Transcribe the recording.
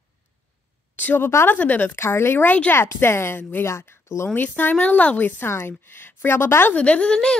To About this is Carly Rae Jepsen. We got The Loneliest Time and The Loveliest Time. For y'all about this is new.